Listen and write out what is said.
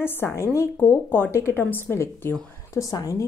मैं साइन ए को cot A के टर्म्स में लिखती हूँ, तो साइन ए।